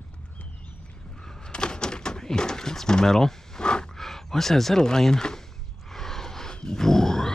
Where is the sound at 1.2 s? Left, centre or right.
Centre.